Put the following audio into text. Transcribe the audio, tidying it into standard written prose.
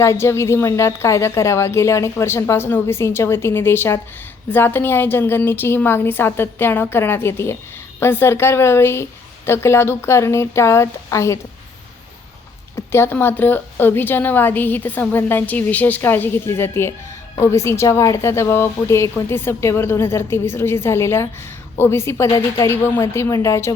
राज्य विधिमंडळात कायदा करावा. गेल्या अनेक वर्षांपासून ओबीसींच्या वतीने देशात जातनिहाय जनगणनेची ही मागणी सातत्यानं करण्यात येते, पण सरकार वेळोवेळी तकलादू कारणे टाळत आहेत. त्यात मात्र अभिजनवादी हितसंबंधांची विशेष काळजी घेतली जाते. ओबीसींच्या वाढत्या दबावापोटी 29 सप्टेंबर 2023 रोजी झालेल्या ओबीसी पदाधिकारी व मंत्रिमंडळाच्या.